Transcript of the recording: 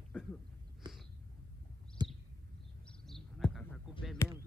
Caraca, tá com o pé mesmo.